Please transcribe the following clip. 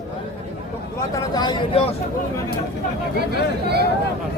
Duwata na tayo, Diyos.